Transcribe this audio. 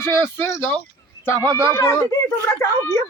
এসছে, যাও চাপা দাও করো। দিদি, তোমরা যাও গিয়ে।